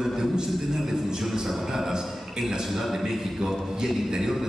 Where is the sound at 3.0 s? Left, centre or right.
Centre.